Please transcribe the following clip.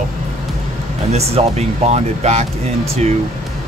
And this is all being bonded back into